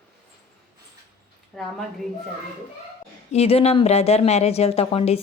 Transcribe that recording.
Rama green sari ಇದು. ಇದು ನಮ್ಮ ಬ್ರದರ್ ಮ್ಯಾರೇಜಲ್ಲಿ ತಗೊಂಡಿದ್ದ.